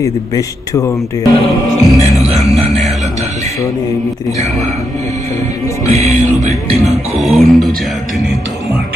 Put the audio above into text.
ఇది best home theatre. నేను గన్న నేల తల్లి. Sony IB300 excellent. పేరు పెట్టిన గోండు జాతి నీతో.